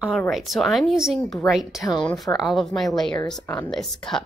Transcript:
All right, so I'm using Brightone for all of my layers on this cup.